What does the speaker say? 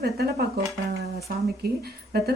வெத்தலை பாக்கு வைப்பேன் சாமிக்கு. வெத்தலை.